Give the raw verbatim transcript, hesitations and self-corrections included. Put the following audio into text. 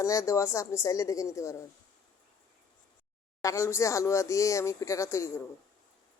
চ্যানেলে দেওয়া আছে, আপনি চাইলে দেখে নিতে পারবেন। কাঁঠাল বিচি হালুয়া দিয়েই আমি পিঠাটা তৈরি করব।